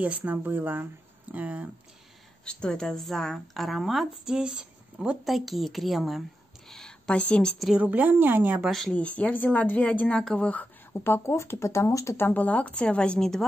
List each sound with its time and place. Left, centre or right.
0.0 s speech: centre
2.4 s a woman's voice: centre
6.7 s a woman's voice: centre
7.5 s a woman's voice: centre
7.8 s speech: right
8.6 s a woman's voice: centre
8.9 s speech: centre
10.9 s speech: left
12.2 s speech: left